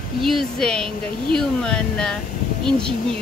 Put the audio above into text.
Using human ingenuity.